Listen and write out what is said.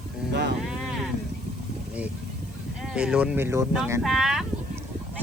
เก้า มีลุ้น มีลุ้นเหมือนกัน 23